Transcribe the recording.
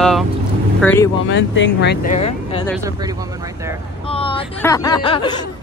Pretty Woman thing right there, and there's a pretty woman right there. Aw, thank you.